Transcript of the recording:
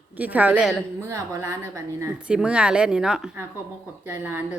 กินข้าวแล้ว เมื่อบ่ร้านเด้อบัดนี้นะ สิเมื่อแล้วนี่เนาะ ขอบมกขอบใจร้านเด้อ